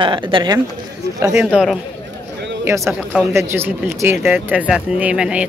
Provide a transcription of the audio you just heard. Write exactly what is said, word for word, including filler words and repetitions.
درهم ثلاثين دورو. يا صافي قوم ذات جوز البلدي ذات تزات النيمه هي.